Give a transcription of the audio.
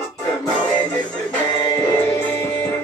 Come on and live with me.